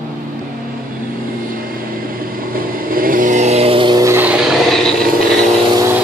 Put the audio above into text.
(no speech)